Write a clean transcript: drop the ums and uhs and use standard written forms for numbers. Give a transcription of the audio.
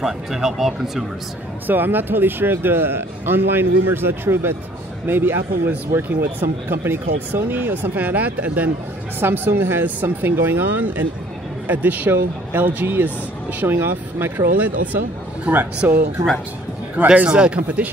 Front to help all consumers. So I'm not totally sure if the online rumors are true, but maybe Apple was working with some company called Sony or something like that, and then Samsung has something going on, and at this show, LG is showing off MicroOLED also. Correct. So correct. There's a competition.